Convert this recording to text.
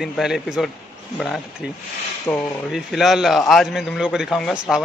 दिन पहले एपिसोड बनाया थी। तो अभी फ़िलहाल आज मैं तुम लोगों को दिखाऊंगा श्रावण।